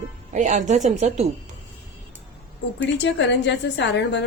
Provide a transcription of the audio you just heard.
आणि अर्धा चमचा तूप. उकडीच्या करंज्याचं सारण.